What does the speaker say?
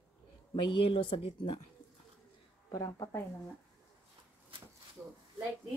May yellow sa gitna. Parang patay na nga. So, like this.